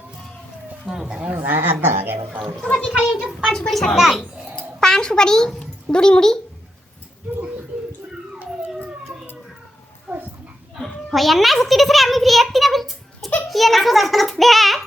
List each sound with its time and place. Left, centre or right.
1.0 s speech: centre
1.5 s a woman's voice: right
2.9 s speech: centre
3.7 s a child's voice: centre
3.9 s a child's voice: centre
4.8 s speech: centre
10.1 s dog: centre
10.8 s a sound: centre
13.5 s child singing: centre